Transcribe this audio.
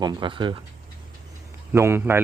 ผมก็คือ ลงราย